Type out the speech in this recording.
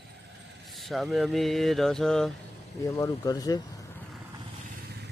સામે અમે રસ, એ અમારું ઘર છે.